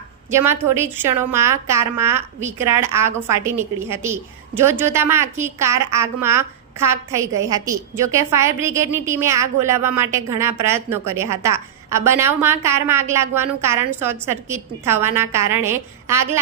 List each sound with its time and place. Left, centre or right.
0.3 s a woman's voice: centre